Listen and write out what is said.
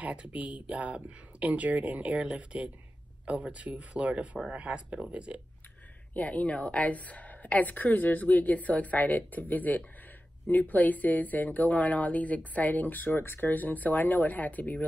Had to be injured and airlifted over to Florida for a hospital visit. Yeah, you know, as cruisers, we get so excited to visit new places and go on all these exciting shore excursions. So I know it had to be